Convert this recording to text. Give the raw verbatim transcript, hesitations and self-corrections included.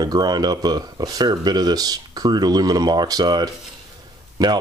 Grind up a, a fair bit of this crude aluminum oxide. Now,